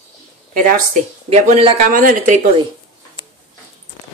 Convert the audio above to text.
Esperarse, voy a poner la cámara en el trípode.